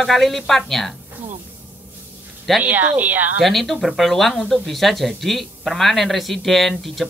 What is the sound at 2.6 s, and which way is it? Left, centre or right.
Speech, right.